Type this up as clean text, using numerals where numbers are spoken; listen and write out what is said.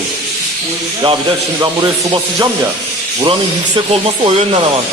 Ya bir de şimdi ben buraya su basacağım ya. Buranın yüksek olması o yönden avantaj.